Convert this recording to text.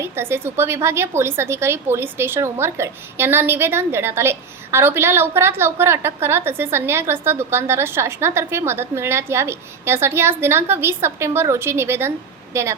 तसेच उपविभागीय पोलीस अधिकारी, पोलीस स्टेशन उमरखेड यांना निवेदन देण्यात आले. आरोपीला लवकरात लवकर अटक करा, तसेच अन्यायग्रस्त दुकानदारास शासनातर्फे मदत मिळण्यात यावी, यासाठी आज दिनांक 20 सप्टेंबर रोजी निवेदन देण्यात.